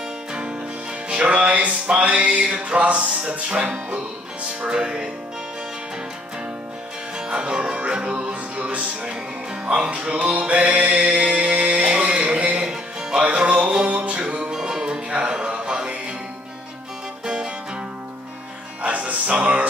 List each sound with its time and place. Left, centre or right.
0.3 s music: right
4.6 s speech: right
7.2 s music: right
18.8 s music: right